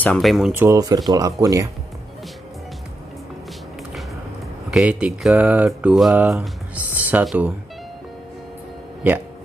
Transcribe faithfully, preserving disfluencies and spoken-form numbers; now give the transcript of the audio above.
Sampai muncul virtual akun ya. Oke, tiga, dua, satu. Ya.